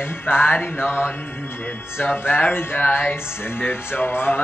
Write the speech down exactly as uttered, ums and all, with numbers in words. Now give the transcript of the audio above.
And fighting on. It's a paradise and it's a